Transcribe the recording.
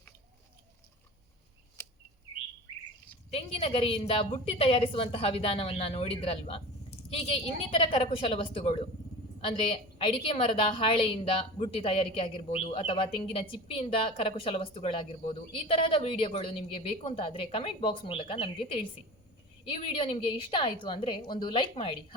ತೆಂಗಿನ ಗರಿಯಿಂದ ಬುಟ್ಟಿ ತಯಾರಿಸುವಂತಹ ವಿಧಾನವನ್ನ ನೋಡಿದ್ರಲ್ವಾ? ಹೀಗೆ ಇನ್ನಿತರ ಕರಕುಶಲ ವಸ್ತುಗಳು ಅಂದರೆ ಅಡಿಕೆ ಮರದ ಹಾಳೆಯಿಂದ ಬುಟ್ಟಿ ತಯಾರಿಕೆ ಆಗಿರ್ಬೋದು ಅಥವಾ ತೆಂಗಿನ ಚಿಪ್ಪಿಯಿಂದ ಕರಕುಶಲ ವಸ್ತುಗಳಾಗಿರ್ಬೋದು, ಈ ತರಹದ ವಿಡಿಯೋಗಳು ನಿಮಗೆ ಬೇಕು ಅಂತಾದರೆ ಕಮೆಂಟ್ ಬಾಕ್ಸ್ ಮೂಲಕ ನಮಗೆ ತಿಳಿಸಿ. ಈ ವಿಡಿಯೋ ನಿಮಗೆ ಇಷ್ಟ ಆಯಿತು ಅಂದರೆ ಒಂದು ಲೈಕ್ ಮಾಡಿ.